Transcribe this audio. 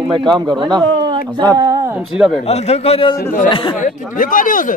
मैं काम करो ना, तुम सीधा बैठ जाओ।